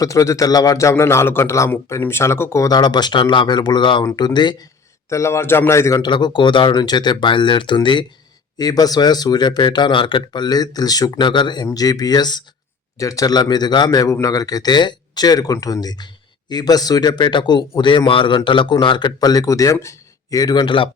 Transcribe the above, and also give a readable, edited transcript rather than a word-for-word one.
ప్రతిరోజు తెల్లవారుజామున 4:30 కోదాడ బస్టాండ్లో అవైలబుల్గా ఉంటుంది. తెల్లవారుజామున 5 గంటలకు కోదాడ నుంచి అయితే బయలుదేరుతుంది. ఈ bus via Suryapet, Narketpally, Dilsukh Nagar, MGBS, Jadcherla మీదుగా మహబూబ్ నగర్కి అయితే చేరుకుంటుంది. ఈ బస్ సూర్యాపేటకు ఉదయం 6 గంటలకు, నార్కెట్పల్లికి ఉదయం 7 గంటల.